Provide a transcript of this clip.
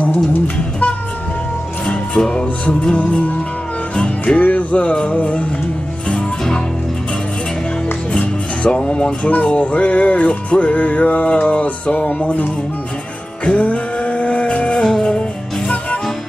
Personal Jesus. Someone to hear your prayer, someone who cares.